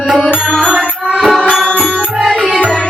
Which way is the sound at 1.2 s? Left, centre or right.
Centre.